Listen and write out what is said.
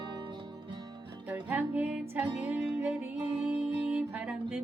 널 향해 창을 내리 바람.